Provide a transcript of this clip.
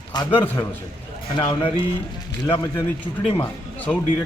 આદર થયો છે અને આવનારી જિલ્લા પંચાયતની ચૂંટણીમાં સૌ.